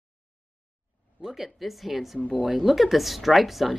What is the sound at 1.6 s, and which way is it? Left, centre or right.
A woman's voice, centre.